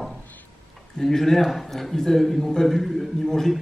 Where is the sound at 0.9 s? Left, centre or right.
Centre.